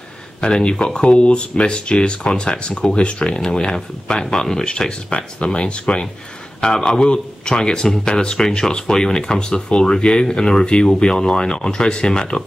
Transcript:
And then you've got calls, messages, contacts and call history. And then we have the back button, which takes us back to the main screen. I will try and get some better screenshots for you when it comes to the full review, and the review will be online on tracyandmatt.com.